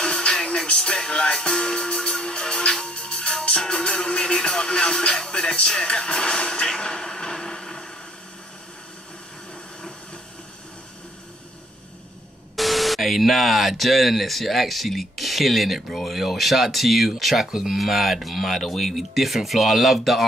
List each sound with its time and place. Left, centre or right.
0.0 s music: centre
12.5 s speech: centre